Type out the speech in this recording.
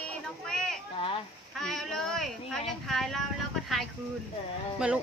น้องเป้ จ้า ถ่ายเอาเลยเขายังถ่ายเราเราก็ถ่ายคืน เหมือนลุง